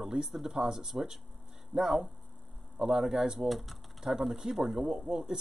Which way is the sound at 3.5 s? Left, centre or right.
Centre.